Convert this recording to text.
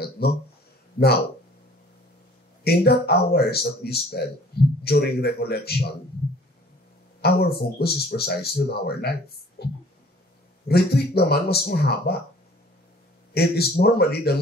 No? Now, in that hours that we spend during recollection, our focus is precisely on our life. Retreat naman, mas mahaba. It is normally the